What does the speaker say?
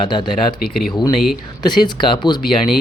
जादा दरात विक्री होऊ नये, तसेच कापूस बियाणे.